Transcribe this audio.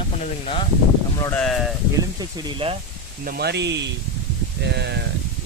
என்ன பண்ணுதுங்கன்னா, நம்மளோட எலுமிச்சை செடியில் இந்த மாதிரி.